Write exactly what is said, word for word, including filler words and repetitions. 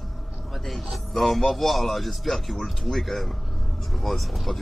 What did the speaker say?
Rodez. Non, on va voir là, j'espère qu'ils vont le trouver quand même. Parce que bon, ça va pas.